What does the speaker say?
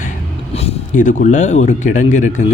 இதுக்குள்ளே ஒரு கிடங்கு இருக்குங்க.